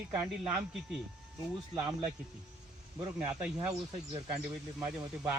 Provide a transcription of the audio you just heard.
कांडी लांब किती आहे, तो ऊस लांबला किती, बरोबर नाही? आता ह्या ऊसाची जर कांडी बघितली तर माझ्या मते.